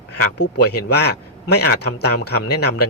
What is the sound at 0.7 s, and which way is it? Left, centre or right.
Speech, left.